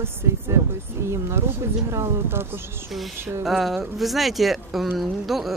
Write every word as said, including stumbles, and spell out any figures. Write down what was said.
І це якось і їм на руку зіграло також, що ще А, Вы знаете, м, ну,